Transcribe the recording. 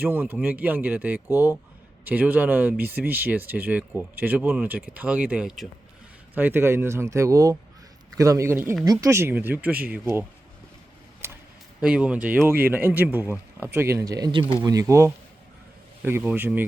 기종은 동력 이항기로 되어 있고 제조자는 미쓰비시에서 제조했고 제조번호는 저렇게 타각이 되어 있죠. 타각이 되어 있는 상태고, 그 다음에 이거는 6조식입니다. 6조식이고 여기 보면 이제 여기는 엔진 부분, 앞쪽에는 이제 엔진 부분이고 여기 보시면.